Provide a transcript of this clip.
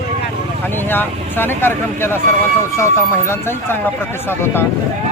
आणि ह्या उत्साहाने कार्यक्रम केला. सर्वांचा उत्साह होता, महिलांचाही चांगला प्रतिसाद होता.